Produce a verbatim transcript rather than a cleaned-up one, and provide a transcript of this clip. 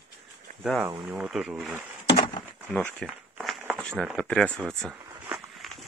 Да, у него тоже уже ножки начинают потрясываться.